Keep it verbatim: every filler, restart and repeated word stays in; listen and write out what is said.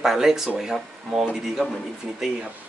แปดเลขสวยครับ มองดีๆก็เหมือน infinity ครับ